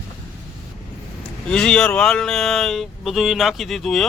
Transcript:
Easier વાલ ને બધું નાખી દીધું છે.